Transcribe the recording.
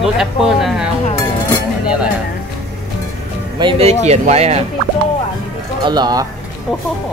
รสแอปเปิลนะฮะโอ้โหอันนี้อะไรฮะ ไม่ได้เขียนไว้ฮะ ปีโป้อ่ะมีปีโป้ เอาเหรอ